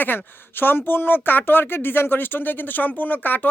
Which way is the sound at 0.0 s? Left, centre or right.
Left.